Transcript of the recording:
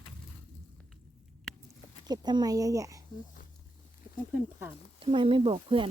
เก็บทำไมเยอะแยะ ให้เพื่อนถาม ทำไมไม่บอกเพื่อน